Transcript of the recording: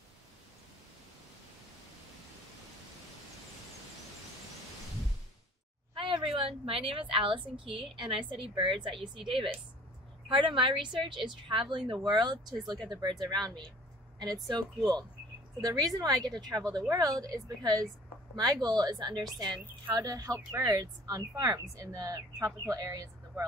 Hi everyone, my name is Allison Key and I study birds at UC Davis. Part of my research is traveling the world to look at the birds around me, and it's so cool. So the reason why I get to travel the world is because my goal is to understand how to help birds on farms in the tropical areas of the world.